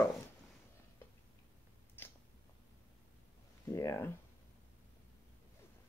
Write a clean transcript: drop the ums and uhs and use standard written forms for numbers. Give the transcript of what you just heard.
Yeah.